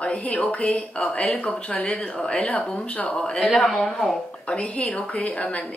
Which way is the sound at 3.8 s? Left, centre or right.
Centre.